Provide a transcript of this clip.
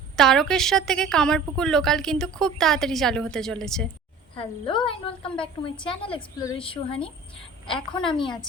তারকেশ্বর থেকে কামারপুকুর লোকাল কিন্তু খুব তাড়াতাড়ি চালু হতে চলেছে। Hello and welcome back to my channel Explore Suhani. এখন আমি আছি